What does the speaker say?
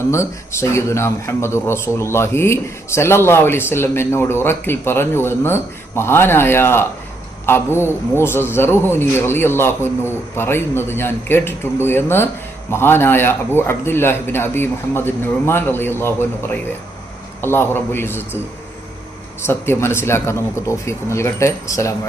എന്ന് സയ്യിദുനാ മുഹമ്മദുർ റസൂലുള്ളാഹി സല്ലല്ലാഹു അലൈഹി വസല്ലം എന്നോട് ഉറക്കിൽ പറഞ്ഞു എന്ന് മഹാനായ അബൂ മൂസ സറുഹുനി റളിയല്ലാഹു അൻഹു പറയുന്നത് ഞാൻ കേട്ടിട്ടുണ്ട് എന്ന് മഹാനായ അബൂ അബ്ദുല്ലാഹിബ്നു അബി മുഹമ്മദ് നുഅ്മാൻ റളിയല്ലാഹു അൻഹു പറയുകയാണ്. അള്ളാഹു റബ്ബുൽ ഇസ്സത്ത് സത്യം മനസ്സിലാക്കാൻ നമുക്ക് തൗഫീഖ് നൽകട്ടെ. അസ്സലാമു.